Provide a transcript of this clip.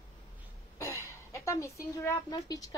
এটা মিচিং যোৰা আপোনাৰ পিচ।